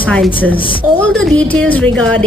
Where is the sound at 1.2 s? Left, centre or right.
Centre.